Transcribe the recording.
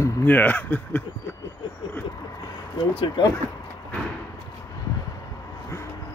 Nie. Ja uciekam.